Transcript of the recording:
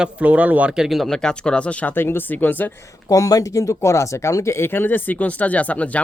Floral ওয়ার্কের কিন্তু আপনার কাজ করা আছে, সাথে কিন্তু সিকোয়েন্সের কম্বাইন্ড কিন্তু করা আছে। কারণ কি এখানে যে সিকোয়েন্সটা যে আছে আপনার।